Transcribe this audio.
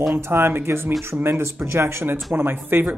Long time. It gives me tremendous projection. It's one of my favorite